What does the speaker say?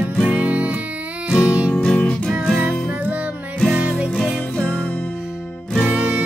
Rain. My life, my love, my drive, it came from.